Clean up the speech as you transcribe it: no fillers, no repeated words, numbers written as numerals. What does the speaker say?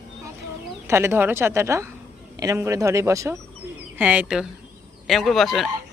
তাহলে ধরো ছাতাটা, এরম করে ধরে বসো। হ্যাঁ এই তো এরম করে বসো।